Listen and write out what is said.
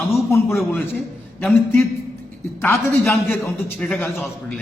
দাদু ফোন করে বলেছে যে আপনি তাড়াতাড়ি যান, গিয়ে অন্তত ছেলেটাকে আজ হসপিটালে।